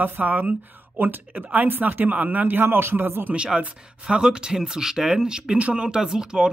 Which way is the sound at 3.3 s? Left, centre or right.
Centre.